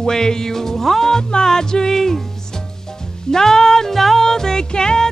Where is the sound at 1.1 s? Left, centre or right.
Left.